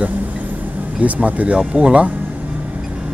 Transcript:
Desse material por lá.